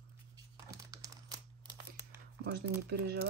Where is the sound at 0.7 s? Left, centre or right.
Centre.